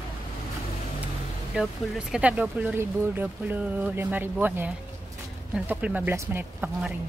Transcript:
20, sekitar 20.000, 25 ribuan ya untuk 15 menit pengeringan.